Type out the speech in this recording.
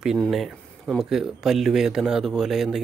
പിന്നെ നമുക്ക് പല്ലുവേദന, അതുപോലെ എന്തെങ്കിലും.